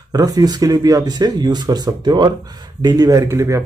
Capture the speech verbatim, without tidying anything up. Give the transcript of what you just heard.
Rough use के लिए भी आप इसे यूज़ कर सकते हो और डेली वेयर के लिए भी आप।